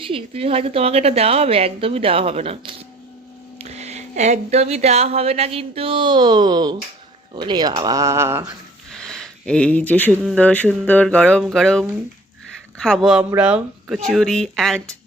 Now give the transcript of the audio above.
তুই হয়তো তোমাকে এটা দেওয়া হবে, একদমই দেওয়া হবে না, একদমই দেওয়া হবে না কিন্তু। ওলে বাবা, এই যে সুন্দর সুন্দর গরম গরম খাবো আমরা কচুরি অ্যান্ড।